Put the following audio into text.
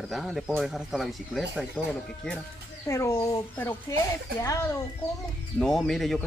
¿Verdad? Le puedo dejar hasta la bicicleta y todo lo que quiera. Pero ¿qué? ¿Fiado? ¿Cómo? No, mire, yo creo.